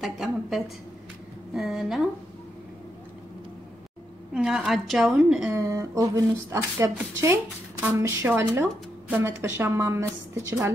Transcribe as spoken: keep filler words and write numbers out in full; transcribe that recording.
የምጠቀምበት ነው። እና አጃውን oven ውስጥ አስገብቼ አምሸዋለሁ። በመጥበሻ ማመስ ትችላለህ።